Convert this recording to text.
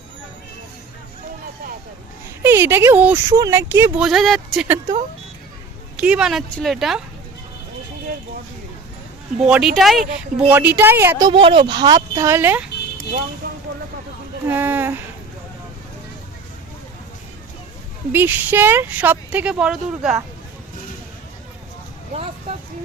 এই এটা কি অসুর না কি বোঝা যাচ্ছে না তো, কি বানাচ্ছিল এটা? বডিটাই এত বড়, ভাব তাহলে। হ্যাঁ, বিশ্বের সব থেকে বড় দুর্গা।